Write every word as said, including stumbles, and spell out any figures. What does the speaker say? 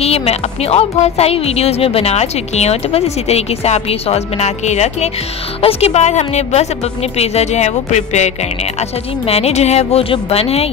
ये मैं अपनी और बहुत सारी वीडियोस में बना चुकी हूँ। तो बस इसी तरीके से आप ये सॉस बना के रख लें। उसके बाद हमने बस अब अपने पिज़्ज़ा जो है वो प्रिपेयर करने हैं। अच्छा जी, मैंने जो है वो जो बन है।